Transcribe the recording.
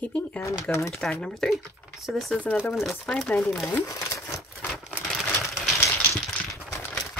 Keeping and go into bag number 3. So this is another one that was $5.99.